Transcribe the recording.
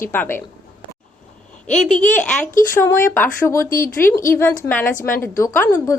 পাবে। এদিকে একই সময়ে পার্শ্ববর্তী dream event management দোকান উদ্বোধন।